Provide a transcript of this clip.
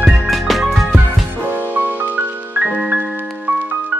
(no speech)